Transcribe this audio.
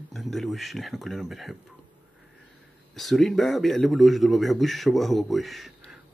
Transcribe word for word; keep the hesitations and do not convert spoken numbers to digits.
ده الوش اللي إحنا كلنا بنحبه. السوريين بقى بيقلبوا الوش، دول ما بيحبوش يشربوا قهوة بوش.